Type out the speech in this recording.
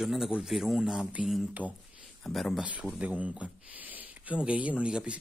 Giornata col Verona ha vinto. Vabbè, robe assurde comunque. Diciamo che io non li capisco.